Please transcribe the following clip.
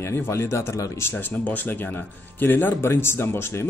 Ya'ni validatorlar ishlashni boshlagani. Kelinglar, birinchisidan boshlaymiz.